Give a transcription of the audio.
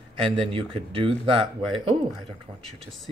And then you could do that way. Oh, I don't want you to see.